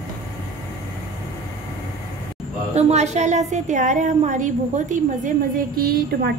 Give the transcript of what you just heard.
तो माशाल्लाह से तैयार है हमारी बहुत ही मज़े मज़े की टमाटर।